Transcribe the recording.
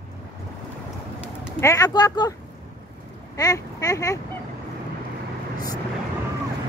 Aku.